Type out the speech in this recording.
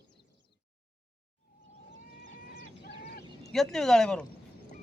घेतली हो जाळे भरून.